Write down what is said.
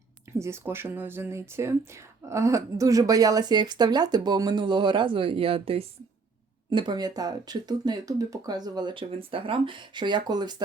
Зі скошеною зеницею. Дуже боялася їх вставляти, бо минулого разу я десь не пам'ятаю, чи тут на Ютубі показувала, чи в Інстаграм, що я коли вставляла